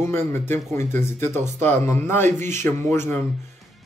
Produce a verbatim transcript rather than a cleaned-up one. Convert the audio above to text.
Medtem ko intenziteta ostaja na najvišjem možnem.